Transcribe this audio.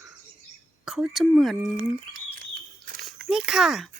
เขาจะเหมือน นี่ค่ะ